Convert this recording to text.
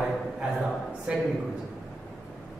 as the second equation.